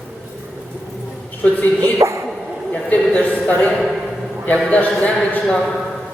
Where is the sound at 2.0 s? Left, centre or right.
Right.